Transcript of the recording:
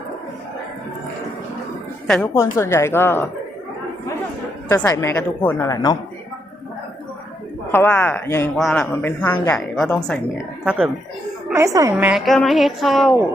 แต่ทุกคนส่วนใหญ่ก็ จะใส่แมสกันทุกคนนั่นแหละเนาะ เพราะว่าอย่างว่าแหละมันเป็นห้างใหญ่ก็ต้องใส่แมสถ้าเกิด ไม่ใส่แมสก็ไม่ให้เข้า